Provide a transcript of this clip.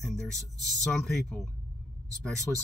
And there's some people, especially